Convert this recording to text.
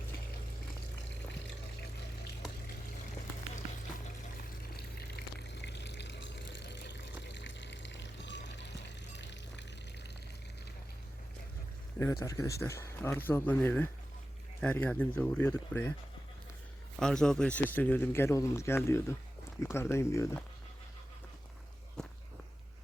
Evet arkadaşlar, Arzu ablanın evi. Her geldiğimizde uğruyorduk buraya. Arzu ablaya sesleniyordum. Gel oğlumuz gel diyordu. Yukarıdayım diyordu.